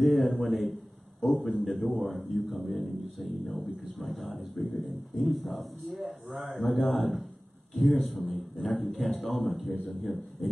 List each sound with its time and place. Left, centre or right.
0.0 s a sound: centre
1.2 s a man's voice: centre
1.6 s speech: centre